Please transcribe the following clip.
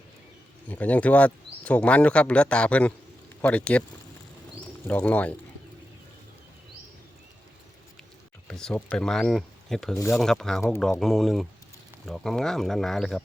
นี่ก็ยังถือว่าโชคมันอยู่ครับเหลือตาเพิ่น พอได้เก็บ ดอกหน่อย ไปซบไปมันเห็ดเผิงเหลืองครับหาหกดอกหมู่หนึ่ง ดอกงามๆหนาๆเลยครับ